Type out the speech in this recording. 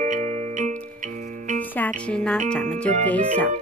下次呢，咱们就给小。